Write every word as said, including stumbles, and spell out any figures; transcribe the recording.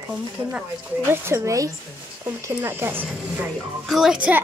Pumpkin that's glittery. Pumpkin that gets glitter.